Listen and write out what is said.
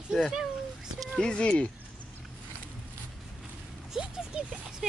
Yeah. Smell, smell. Easy. See, just give it.